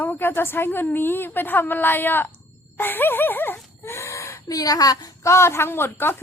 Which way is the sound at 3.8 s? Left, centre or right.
Left.